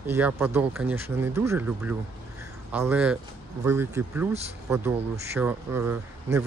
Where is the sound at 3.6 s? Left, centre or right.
Centre.